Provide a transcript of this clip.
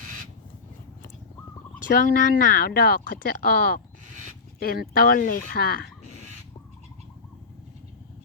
ช่วงหน้าหนาวดอกเขาจะออก เต็มต้นเลยค่ะ